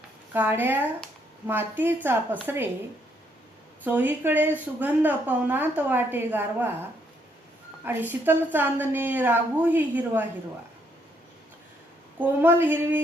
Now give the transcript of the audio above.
काळ्या मातीचा पसरे चोहीकडे सुगंध, पवनात वाटे गारवा आणि शीतल चांदणे राघूही हिरवा हिरवा. कोमल हिरवी.